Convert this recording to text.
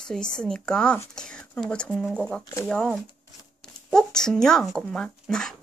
수 있으니까 그런 거 적는 것 같고요. 꼭 중요한 것만.